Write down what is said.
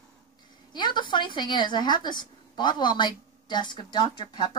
You know, the funny thing is, I have this bottle on my desk of Dr. Pepper.